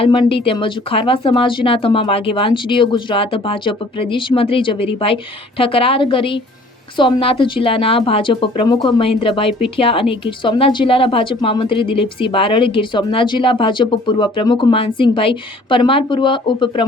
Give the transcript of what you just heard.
મંડી તેમજ ખારવા સમાજના તમામ આગેવાનશ્રીઓ, ગુજરાત ભાજપ પ્રદેશ મંત્રી ઝવેરીભાઈ ઠકરાર, ગીર સોમનાથ જિલ્લાના ભાજપ પ્રમુખ મહેન્દ્રભાઈ પીઠિયા અને ગીર સોમનાથ જિલ્લાના ભાજપ મહામંત્રી દિલીપસિંહ બારડ, ગીર સોમનાથ જિલ્લા ભાજપ પૂર્વ પ્રમુખ માનસિંહભાઈ પરમાર, પૂર્વ ઉપપ્રમુખ.